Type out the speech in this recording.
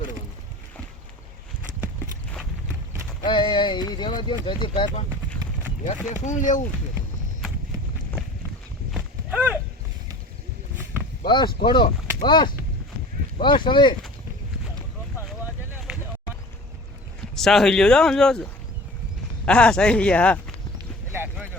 કરવાનું. એ એ એ રેવા દ્યો ને જયદીપભાઈ, પણ હેઠે શું લેવું છે? બસ ઘોડો, બસ બસ હવે. સાહિલ્યો જો, જો જો. હા, સાહિલ્યા, હા.